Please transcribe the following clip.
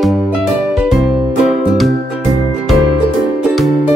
(no speech)